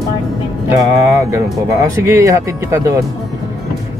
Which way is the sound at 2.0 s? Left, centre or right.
Centre.